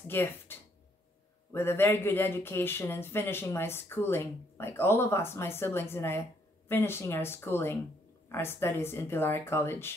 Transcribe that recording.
Gift with a very good education and finishing my schooling, like all of us, my siblings and I, finishing our schooling, our studies in Pilar College.